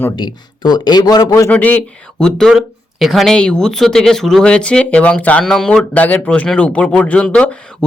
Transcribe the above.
তো এই বড় প্রশ্নটি উত্তর এখানে এই উৎস থেকে শুরু হয়েছে এবং 4 নম্বর দাগের প্রশ্নের উপর পর্যন্ত।